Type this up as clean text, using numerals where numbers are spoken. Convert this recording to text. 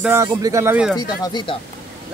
Te van a complicar la vida. Salsita, salsita.